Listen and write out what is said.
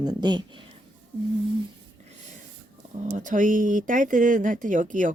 저희 딸들은 하여튼 여기.